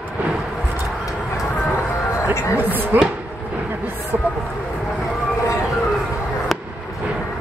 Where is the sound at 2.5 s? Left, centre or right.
Right.